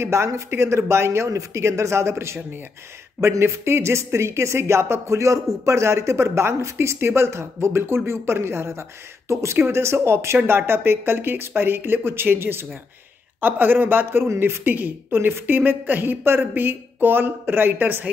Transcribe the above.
Bank Nifty के अंदर buying है और निफ्टी के अंदर ज़्यादा प्रेशर नहीं है। बट निफ्टी जिस तरीके से गैप अप खुली और ऊपर जा रही थी, पर bank Nifty stable था, वो बिल्कुल भी ऊपर नहीं जा रहा था, तो उसकी वजह से ऑप्शन डाटा पे कल की एक्सपायरी के लिए कुछ चेंजेस हुए हैं। अब अगर मैं बात करूं निफ्टी की, तो निफ्टी में कहीं पर भी कॉल राइटर्स है।